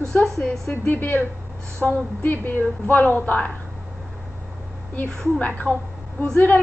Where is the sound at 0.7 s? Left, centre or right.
Left.